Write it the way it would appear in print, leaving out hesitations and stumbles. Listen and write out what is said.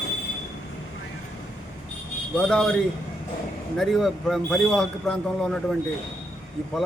గోదావరి నది పరివాహక ప్రాంతంలో ఉన్నటువంటి ఈ పొలాలు.